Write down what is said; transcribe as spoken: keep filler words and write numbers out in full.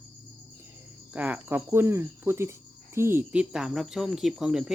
ก็ขอบคุณผู้ที่ที่ติดตามรับชมคลิปของเดือนเพ็ญ